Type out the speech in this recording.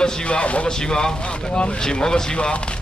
收啊，无阁收啊，是无阁收啊。